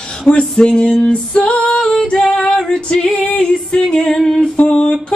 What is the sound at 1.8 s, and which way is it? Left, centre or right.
Female singing, centre.